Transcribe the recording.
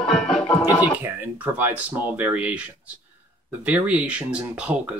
If you can, and provide small variations. The variations in polkas